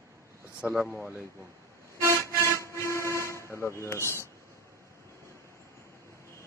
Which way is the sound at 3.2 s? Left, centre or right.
Left.